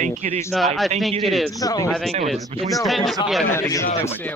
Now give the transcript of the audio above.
It is. No, I think it is. No, I think it is. It's technically, yeah,